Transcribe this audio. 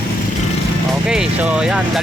Okay, so yan.